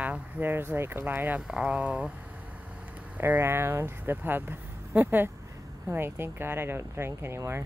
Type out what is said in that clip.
Wow, there's like a lineup all around the pub. I'm like, thank God I don't drink anymore.